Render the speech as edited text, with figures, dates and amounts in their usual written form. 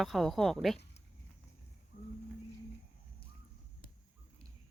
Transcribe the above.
เอาเข้าคอกเด้